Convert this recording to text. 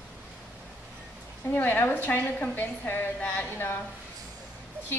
Anyway, I was trying to convince her that, you know, she